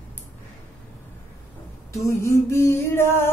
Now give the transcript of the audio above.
तू ही बीड़ा।